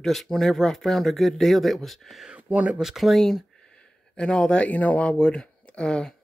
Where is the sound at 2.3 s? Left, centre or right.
Right.